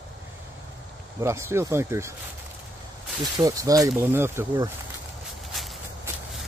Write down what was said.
But I still think this truck's valuable enough to where